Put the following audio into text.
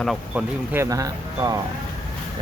ำหรับคนที่กรุงเทพนะฮะก็